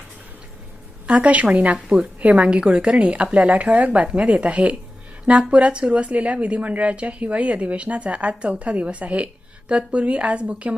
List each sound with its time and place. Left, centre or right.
1.0 s a woman's voice: right